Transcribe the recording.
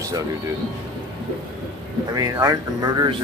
Out here, dude. I mean, aren't murders